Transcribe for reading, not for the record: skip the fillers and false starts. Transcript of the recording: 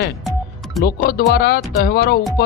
લોકો દ્વારા તહેવારો ઉપર.